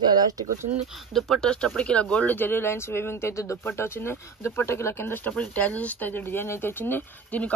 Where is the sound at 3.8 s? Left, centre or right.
Left.